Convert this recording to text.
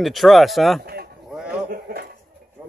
The truss, huh? Well,